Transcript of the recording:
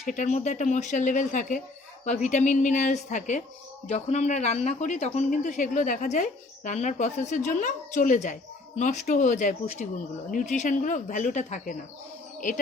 সেটার মধ্যে একটা ময়েশ্চার লেভেল থাকে বা ভিটামিন মিনারেলস থাকে। যখন আমরা রান্না করি তখন কিন্তু সেগুলো দেখা যায় রান্নার প্রসেসের জন্য চলে যায়, নষ্ট হয়ে যায়, পুষ্টিগুণগুলো, নিউট্রিশনগুলো ভ্যালুটা থাকে না। এটা।